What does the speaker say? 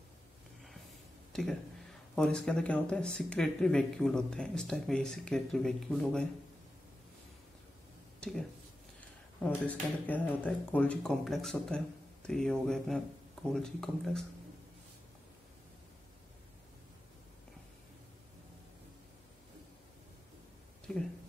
ठीक है। और इसके अंदर क्या होता है, सिक्रेटरी वैक्यूल होते हैं, इस टाइप में ये सिक्रेटरी वैक्यूल हो गए, ठीक है। और इसके अंदर क्या होता है, गोल्जी कॉम्प्लेक्स होता है, तो ये हो गया अपना गोल्जी कॉम्प्लेक्स, ठीक है।